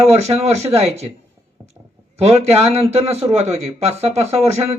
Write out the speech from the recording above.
वर्षानुवर्ष जायचे फळ, त्यानंतर ना सुरुवात व्हायची. 5-6 5-6 वर्षानं.